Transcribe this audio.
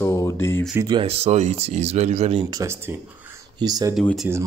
So the video I saw it is very, very interesting. He said it with his.